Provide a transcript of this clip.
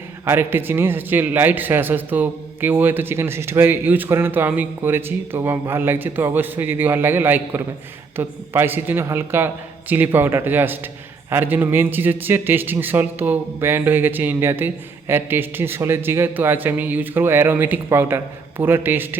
আরেকটি জিনিস হচ্ছে light soya sauce. তো কেউ হয়তো চিকেন 65 ইউজ করে না, তো আমি করেছি, তো ভালো লাগছে। তো অবশ্যই যদি ভালো লাগে লাইক করবে। তো স্পাইসির জন্য হালকা chilli powder just. আর জন্য মেন চিজ হচ্ছে টেস্টিং সল্ট, তো ব্যান্ড হয়ে গেছে ইন্ডিয়াতে। আর টেস্টিং সল্টের জায়গায় তো আজ আমি ইউজ করবো অ্যারোমেটিক পাউডার, পুরো টেস্ট।